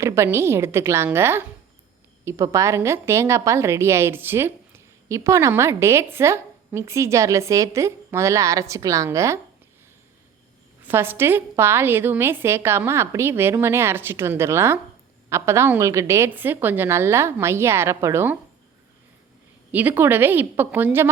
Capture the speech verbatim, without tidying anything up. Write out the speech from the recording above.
பண்ணி எடுத்துக்கலாங்க. இப்போ பாருங்கள், தேங்காய் பால் ரெடி ஆயிடுச்சு. இப்போ நம்ம டேட்ஸை மிக்சி ஜாரில் சேர்த்து முதல்ல அரைச்சிக்கலாங்க. ஃபஸ்ட்டு பால் எதுவுமே சேர்க்காம அப்படி வெறுமனே அரைச்சிட்டு வந்துடலாம். அப்போ தான் உங்களுக்கு டேட்ஸு கொஞ்சம் நல்லா மைய அரைப்படும். இது கூடவே இப்போ கொஞ்சமாக.